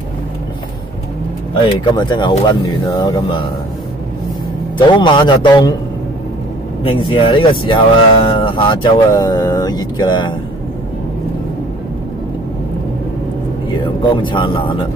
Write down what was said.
今日真係好溫暖啊！今日早晚就凍，平時啊呢個時候啊，下晝啊熱㗎啦，陽光燦爛啦。